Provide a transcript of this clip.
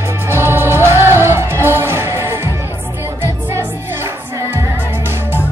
Oh, oh, oh. It's still the test of time.